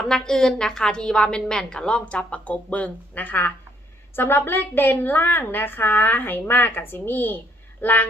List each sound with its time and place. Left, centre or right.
0.0 s a woman's voice: centre; by 3.5 s left
4.1 s speech: left